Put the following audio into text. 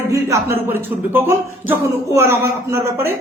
ঢিলটা আপনার উপরে ছুটবে। কখন? যখন ও আর আমার আপনার ব্যাপারে।